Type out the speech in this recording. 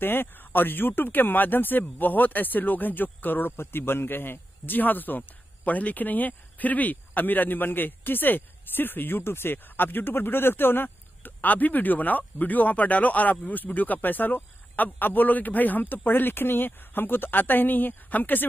हैं और YouTube के माध्यम से बहुत ऐसे लोग हैं जो करोड़पति बन गए हैं। जी हाँ दोस्तों, पढ़े लिखे नहीं है फिर भी अमीर आदमी बन गए। किसे? सिर्फ YouTube से। आप YouTube पर वीडियो देखते हो ना, तो आप भी वीडियो बनाओ, वीडियो वहां पर डालो और आप उस वीडियो का पैसा लो। अब आप बोलोगे कि भाई हम तो पढ़े लिखे नहीं है, हमको तो आता ही नहीं है, हम कैसे।